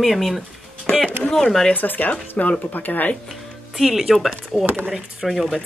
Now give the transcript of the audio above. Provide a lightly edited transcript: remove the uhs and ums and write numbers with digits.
Med min enorma resväska som jag håller på att packa här till jobbet och åka direkt från jobbet.